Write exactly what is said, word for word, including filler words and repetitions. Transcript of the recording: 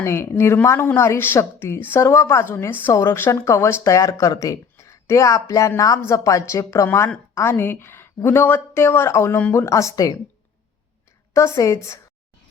निर्माण होणारी शक्ती सर्व बाजूने संरक्षण कवच तयार करते. ते आपल्या नामजपाचे प्रमाण आणि गुणवत्तेवर अवलंबून असते. तसेच.